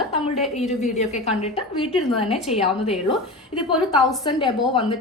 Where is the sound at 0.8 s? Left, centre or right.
Centre.